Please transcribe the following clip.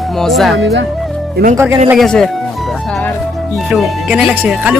মজা। হিমাংকৰ কেনে লাগি আছে? কেনে লাগছে? কালি।